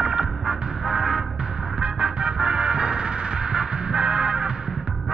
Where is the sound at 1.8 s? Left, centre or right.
Right.